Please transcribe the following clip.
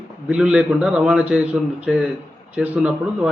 బిల్లులు లేకుండా రవాణా చేస్తున్నప్పుడు.